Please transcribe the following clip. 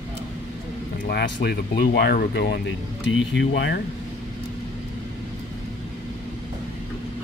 And lastly, the blue wire will go on the dehue wire.